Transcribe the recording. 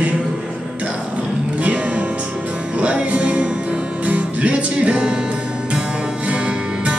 Там нет войны для тебя.